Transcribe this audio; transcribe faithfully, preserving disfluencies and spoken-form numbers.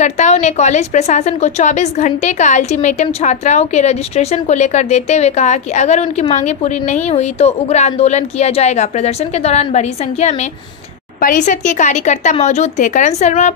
कार्यकर्ताओं ने कॉलेज प्रशासन को चौबीस घंटे का अल्टीमेटम छात्राओं के रजिस्ट्रेशन को लेकर देते हुए कहा कि अगर उनकी मांगें पूरी नहीं हुई तो उग्र आंदोलन किया जाएगा। प्रदर्शन के दौरान बड़ी संख्या में परिषद के कार्यकर्ता मौजूद थे। करण शर्मा।